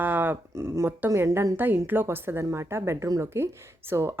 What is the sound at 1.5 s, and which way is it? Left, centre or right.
A woman's voice, right.